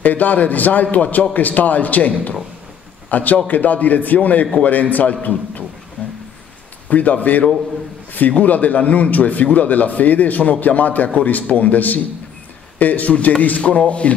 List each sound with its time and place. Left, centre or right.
0.0 s a man's voice: left
6.9 s a man's voice: left
13.6 s speech: left